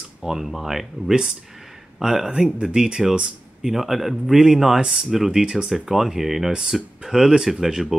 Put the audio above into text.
On my wrist. I think the details, you know, a really nice little details they've gone here, you know, superlative legible.